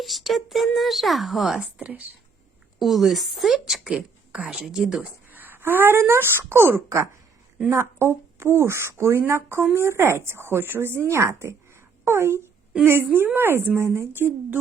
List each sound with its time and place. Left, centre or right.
0.0 s a woman's voice: centre
1.5 s speech: centre
2.7 s a woman's voice: centre
5.3 s speech: right